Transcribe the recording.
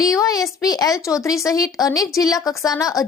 DYSP L Chaudhary સહિત અનેક જિલ્લા કક્ષાના.